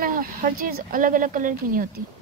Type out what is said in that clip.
हर चीज़ अलग अलग कलर की नहीं होती।